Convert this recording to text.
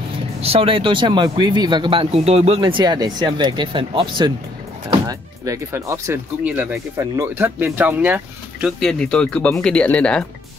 Sau đây tôi sẽ mời quý vị và các bạn cùng tôi bước lên xe để xem về cái phần option. Đấy, về cái phần option cũng như là về cái phần nội thất bên trong nhá. Trước tiên thì tôi cứ bấm cái điện lên đã.